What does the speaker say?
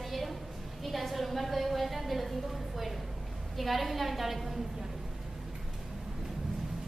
Y tan solo un barco de vuelta de los cinco que fueron. Llegaron en lamentables condiciones.